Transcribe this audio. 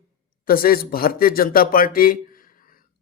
तसेच भारतीय जनता पार्टी.